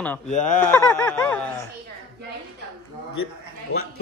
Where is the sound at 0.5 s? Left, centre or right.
Centre.